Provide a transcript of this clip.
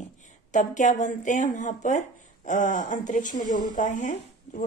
तब क्या बनते हैं वहां पर अंतरिक्ष में जो उल्काएं हैं वो।